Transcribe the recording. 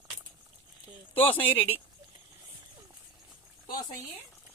தோசையும் ரெடி. தோசையும்.